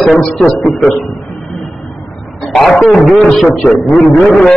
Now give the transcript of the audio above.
Sense చేసి తిప్పేస్తుంది. Auto gears వచ్చాయి, మీరు గేర్లు.